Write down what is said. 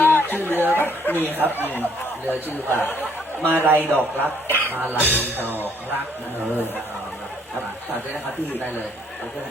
ชื่อเรือปะ มีครับมี เรือชื่อว่า มาลัยดอกรัก มาลัยดอกรัก เออ เอา ครับฝากด้วยนะครับพี่ ได้เลย ขอบคุณ